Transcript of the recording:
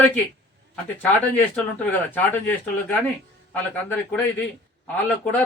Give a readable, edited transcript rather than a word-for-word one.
అంటే చాటం చేసేటోళ్ళు ఉంటారు కదా, చాటం చేసేటోళ్ళకి కానీ వాళ్ళకందరికి కూడా ఇది వాళ్ళకు కూడా.